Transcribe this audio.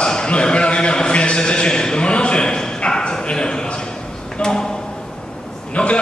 Noi appena arriviamo a fine Settecento, primo Novecento, ah, è neoclassica. No, il neoclassico.